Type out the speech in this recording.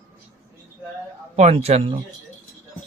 55।